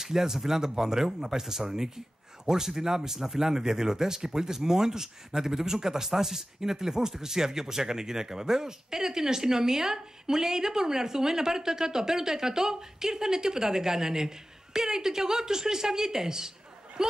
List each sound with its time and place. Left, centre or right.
0.0 s speech: centre